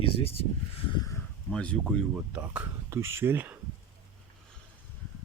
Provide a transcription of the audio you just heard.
Известь. Мазюкаю вот так ту щель.